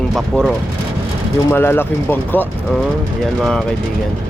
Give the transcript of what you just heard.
Papuro. Yung malalaking bangka. Oh, yan mga kaibigan.